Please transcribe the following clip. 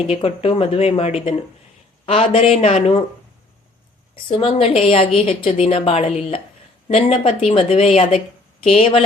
ಕೊಟ್ಟು ಮದುವೆ ಮಾಡಿದನು. ಆದರೆ ನಾನು ಸುಮಂಗಲೆಯಾಗಿ ಹೆಚ್ಚು ದಿನ ಬಾಳಲಿಲ್ಲ. ನನ್ನ ಪತಿ ಮದುವೆಯಾದ ಕೇವಲ.